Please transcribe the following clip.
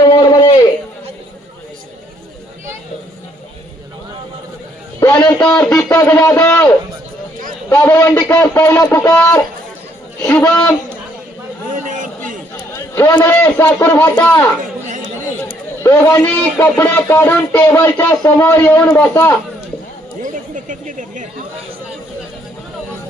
मध्ये. त्यानंतर दीपक जाधव बाबवंडीकर पहिला पुकार. शुभम जोंधळे साकूर फाटा. दोघांनी कपडे काढून टेबलच्या समोर येऊन बसा.